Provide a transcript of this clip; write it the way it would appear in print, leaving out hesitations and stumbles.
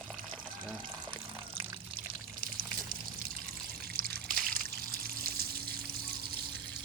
Nah.